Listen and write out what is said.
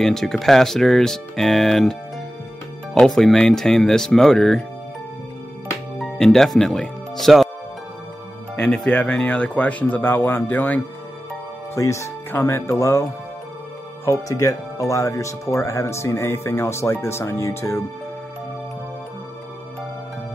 Into capacitors and hopefully maintain this motor indefinitely. So, and if you have any other questions about what I'm doing, please comment below. Hope to get a lot of your support. I haven't seen anything else like this on YouTube.